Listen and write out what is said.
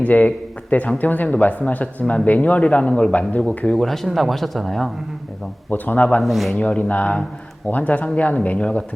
이제 그때 장태훈 선생님도 말씀하셨지만 매뉴얼이라는 걸 만들고 교육을 하신다고 하셨잖아요. 그래서 뭐 전화 받는 매뉴얼이나 뭐 환자 상대하는 매뉴얼 같은